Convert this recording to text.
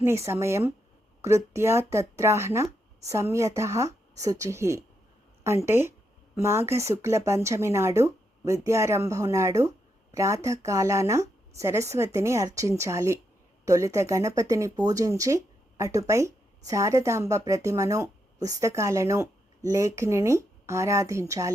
సమయం కృత్యా తత్రాహ్న సంయతః శుచిః. అంటే మాఘ శుక్ల పంచమి నాడు విద్యారంభం నాడు ప్రాతకాలాన సరస్వతిని అర్చించాలి. తొలుత గణపతిని పూజించి అటుపై శారదాంబ ప్రతిమను, పుస్తకాలను, లేఖిని ఆరాధించాలి.